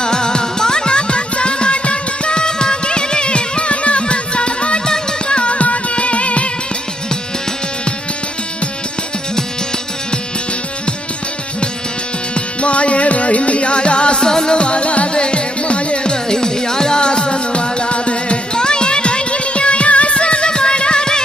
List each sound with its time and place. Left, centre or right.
0.0 s music: centre
12.6 s music: left
16.3 s music: centre